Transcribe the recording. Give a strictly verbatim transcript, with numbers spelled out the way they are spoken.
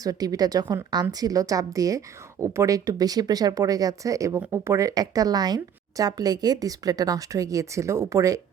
So টিভিটা যখন আনছিল চাপ দিয়ে উপরে একটু বেশি প্রেশার পড়ে গেছে এবং উপরের একটা লাইন চাপ লেগে ডিসপ্লেটা নষ্ট হয়ে গিয়েছিল। উপরে।